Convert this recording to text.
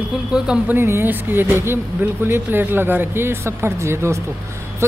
बिल्कुल कोई कंपनी नहीं है इसकी। ये देखिए बिल्कुल ये प्लेट लगा रखी है, ये सब फर्जी है दोस्तों। तो।